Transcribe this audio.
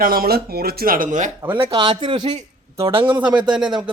നമ്മൾ മുറിച്ച് നടുന്നത്. അതുപോലെ കാച്ചിൽ കൃഷി തുടങ്ങുന്ന സമയത്ത് തന്നെ നമുക്ക്